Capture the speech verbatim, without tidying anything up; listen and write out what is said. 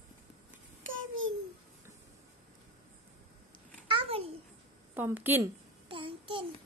Kevin. Apple. Pumpkin. Pumpkin.